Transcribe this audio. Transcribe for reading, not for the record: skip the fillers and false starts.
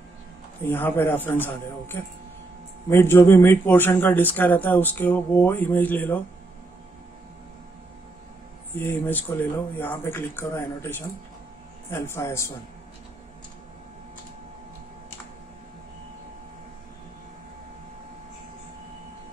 तो यहाँ पे रेफरेंस आ गया। ओके, मिड जो भी मिड पोर्शन का डिस्क रहता है उसके वो इमेज ले लो, ये इमेज को ले लो, यहाँ पे क्लिक करो, annotation L5 S1।